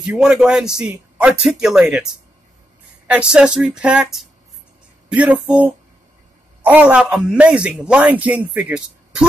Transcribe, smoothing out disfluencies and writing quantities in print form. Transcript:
If you want to go ahead and see articulated, accessory packed, beautiful, all out amazing Lion King figures,